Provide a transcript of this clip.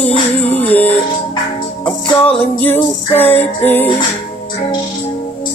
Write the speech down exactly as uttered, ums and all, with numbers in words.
Yeah. I'm calling you, baby.